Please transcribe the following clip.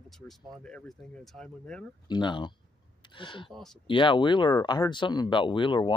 To respond to everything in a timely manner? No. That's impossible. Yeah, Wheeler, I heard something about Wheeler.